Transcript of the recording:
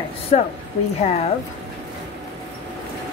So we have